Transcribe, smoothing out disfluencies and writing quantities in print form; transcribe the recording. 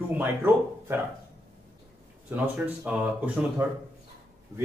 2 microfarad. So now students, question number third. We